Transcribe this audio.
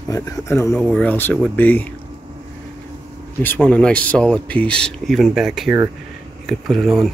But I don't know where else it would be. Just want a nice solid piece. Even back here, you could put it on.